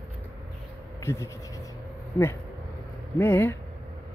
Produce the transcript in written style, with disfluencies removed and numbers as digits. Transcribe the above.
Kitty, kitty, kitty. Meh. Meh.